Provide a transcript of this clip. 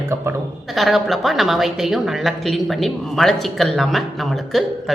எடுக்கப்படும். இந்த கரகப்பலப்பா நம்ம வயிற்றையும் நல்லா க்ளீன் பண்ணி மலச்சிக்கல் இல்லாமல் நம்மளுக்கு.